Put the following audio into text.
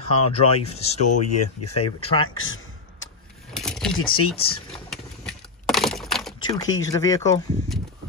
Hard drive to store your favourite tracks, heated seats, two keys for the vehicle.